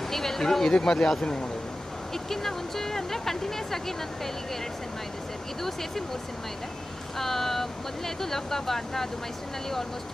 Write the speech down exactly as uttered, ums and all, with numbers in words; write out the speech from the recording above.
ನೀವೆಲ್ಲರೂ. ಇದಕ್ಕೆ ಮೊದಲು ಯಾವ ಸಿನಿಮಾ ಮಾಡಿದ್ರು? ಇದಕ್ಕಿಂತ ಮುಂಚೆ ಅಂದರೆ ಕಂಟಿನ್ಯೂಸ್ ಆಗಿ ನನ್ನ ಕೈಲಿಗೆ ಎರಡು ಸಿನಿಮಾ ಇದೆ ಸರ್. ಇದು ಸೇರಿಸಿ ಮೂರು ಸಿನಿಮಾ ಇದೆ. ಮೊದಲನೇದು ಲವ್ ಬಾಬಾ ಅಂತ, ಅದು ಮೈಸೂರಿನಲ್ಲಿ ಆಲ್ಮೋಸ್ಟ್.